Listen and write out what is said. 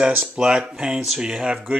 Black paint so you have good